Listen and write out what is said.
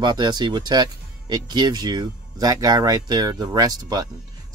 About the SEWITECH, it gives you that guy right there, the rest button.